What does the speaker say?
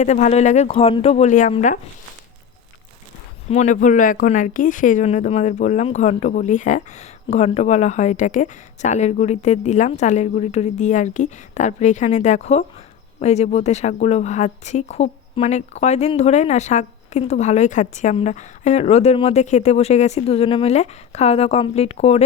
খেতে ভালোই লাগে, ঘন্ট বলি আমরা, মনে পড়লো এখন আর কি, সেই জন্য তোমাদের বললাম ঘন্ট বলি। হ্যাঁ, ঘন্ট বলা হয় এটাকে। চালের গুঁড়িতে দিলাম, চালের গুঁড়ি টুড়ি দিয়ে আর কি। তারপরে এখানে দেখো এই যে বোতে শাকগুলো ভাজছি। খুব মানে কয়দিন ধরে না শাক কিন্তু ভালোই খাচ্ছি আমরা। রোদের মধ্যে খেতে বসে গেছি দুজনে মিলে, খাওয়া দাওয়া কমপ্লিট করে।